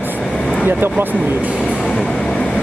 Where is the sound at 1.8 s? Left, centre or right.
Centre.